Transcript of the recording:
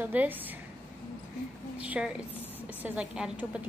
So this shirt, it says like attitude, but